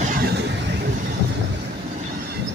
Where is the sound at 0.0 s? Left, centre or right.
Right.